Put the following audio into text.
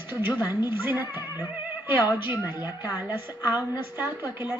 Giovanni Zenatello. E oggi Maria Callas ha una statua che la